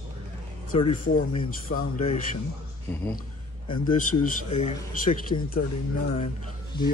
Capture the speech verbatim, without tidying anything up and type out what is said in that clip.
thirty-four means foundation. Mm-hmm. And this is a sixteen thirty-nine, the